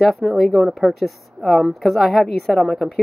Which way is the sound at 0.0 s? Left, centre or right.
Centre.